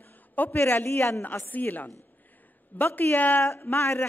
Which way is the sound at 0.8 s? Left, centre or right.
Left.